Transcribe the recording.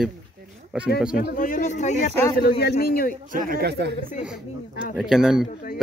Pasen, pasen. No, yo los traía, pero se los di al niño. Sí, acá está. Aquí andan.